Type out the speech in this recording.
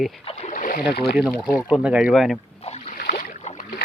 ഇങ്ങനെ കോരി മുഖമൊക്കെ ഒന്ന് കഴുകാനും.